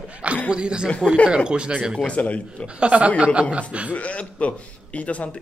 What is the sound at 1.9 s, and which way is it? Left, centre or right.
Speech, left.